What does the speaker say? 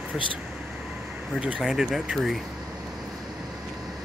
Breakfast. We just landed that tree.